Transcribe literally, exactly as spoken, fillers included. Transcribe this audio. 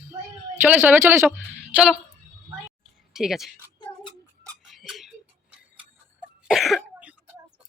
চলে এসো, এবার চলে এসো, চলো। ঠিক আছে।